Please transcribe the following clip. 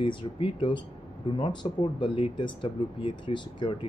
These repeaters do not support the latest WPA3 security